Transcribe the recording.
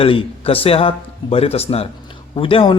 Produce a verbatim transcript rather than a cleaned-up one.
कसे आहात? बरेच असणार. उद्या होणार.